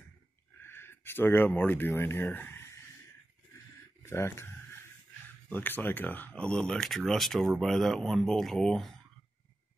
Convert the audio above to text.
Still got more to do in here. In fact, looks like a little extra rust over by that one bolt hole.